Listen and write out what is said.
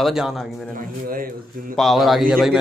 जान आ गई मेरे अंदर, नहीं भाई, उस दिन पावर आ गई है भाई।